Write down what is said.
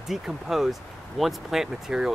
Decompose once plant material